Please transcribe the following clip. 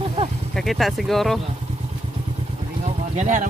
Kakita siguro. Gani.